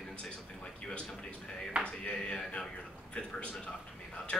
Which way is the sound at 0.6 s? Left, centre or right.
Centre.